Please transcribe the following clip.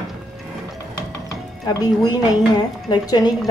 अभी हुई नहीं है, लाइक चने की।